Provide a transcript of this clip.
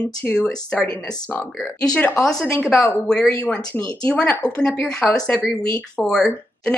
Into starting this small group. You should also think about where you want to meet. Do you want to open up your house every week for the